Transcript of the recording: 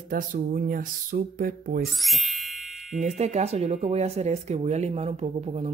Está su uña súper puesta. En este caso yo lo que voy a hacer es que voy a limar un poco porque no